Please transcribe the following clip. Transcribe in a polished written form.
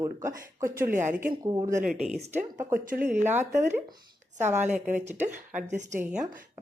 കൊടുക്കുക. കൊച്ചുള്ളി ആയിരിക്കും കൂടുതൽ ടേസ്റ്റ്. അപ്പോൾ കൊച്ചുള്ളി ഇല്ലാത്തവർ സവാളയൊക്കെ വെച്ചിട്ട് അഡ്ജസ്റ്റ് ചെയ്യാം.